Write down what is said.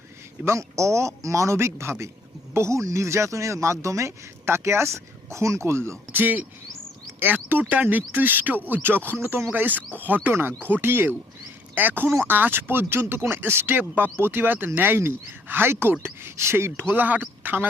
এবং অমানবিকভাবে বহু নির্যাতনের মাধ্যমে তাকে আজ খুন করলো। যে এতটা নিকৃষ্ট ও জঘন্যতম গাইস ঘটনা ঘটিয়েও এখনও আজ পর্যন্ত কোনো স্টেপ বা প্রতিবাদ নেয়নি হাইকোর্ট সেই ঢোলাহাট থানা।